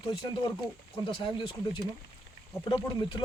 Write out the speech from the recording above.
తోచినంత వరకు కొంత సాయం చేసుకుంటూ వచ్చినాం. అప్పుడప్పుడు మిత్రుల.